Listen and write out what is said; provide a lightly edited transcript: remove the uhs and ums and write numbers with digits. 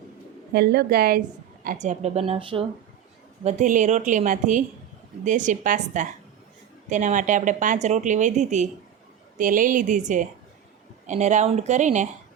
Hello guys, આજે આપણે બનાવશું વધેલી રોટલીમાંથી દેશી પાસ્તા. તેના માટે આપણે 5 રોટલી વધી હતી તે લઈ લીધી છે. એને રાઉન્ડ કરીને.